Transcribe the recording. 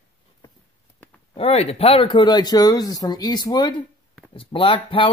Alright, the powder coat I chose is from Eastwood. It's black powder.